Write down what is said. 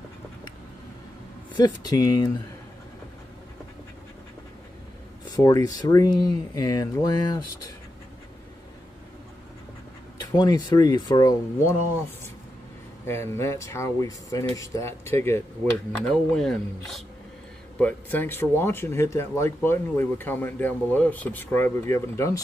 15, 43, and last, 23 for a one-off. And that's how we finish that ticket with no wins. But thanks for watching. Hit that like button, leave a comment down below, subscribe if you haven't done so.